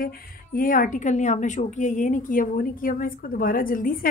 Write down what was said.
ये आर्टिकल नहीं आपने शो किया, ये नहीं किया, वो नहीं किया। मैं इसको दोबारा जल्दी से।